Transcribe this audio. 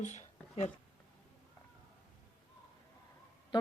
Yap.